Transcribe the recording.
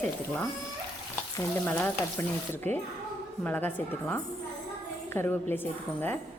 சேர்த்துக்கலாம். 2 மிளகா கட் பண்ணி வச்சுருக்கு, மிளகா சேர்த்துக்கலாம். கருவேப்பிலை சேர்த்துக்கோங்க.